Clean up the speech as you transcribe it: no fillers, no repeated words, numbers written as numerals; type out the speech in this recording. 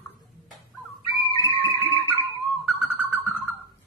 (no speech)